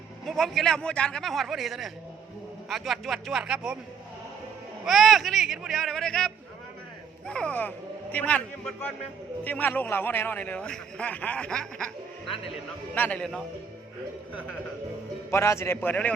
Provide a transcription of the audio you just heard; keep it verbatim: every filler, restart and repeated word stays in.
หมูผมกินแล้วหมูจานกันมาหอดพอดีซะเนี่ยเอาจวดจวดจวดครับผมเว้อคือรี่กินผู้เดียวเลยมาเลยครับโอ้ทีมงาน เบิดก้อนไหม ทีมงานลงเหล่าเขาแน่นอนเลย นั่นได้เล่นเนาะ นั่นได้เลยเนาะพอดาสิได้เปิดเร็วๆ